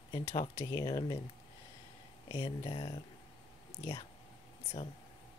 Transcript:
and talk to him, and yeah, so.